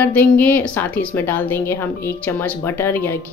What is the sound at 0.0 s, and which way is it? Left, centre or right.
Speech, centre.